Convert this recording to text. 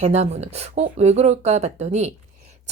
대나무는. 왜 그럴까 봤더니.